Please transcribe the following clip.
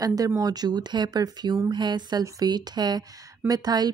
अंदर मौजूद है, परफ्यूम है, सल्फेट है, मिथाइल।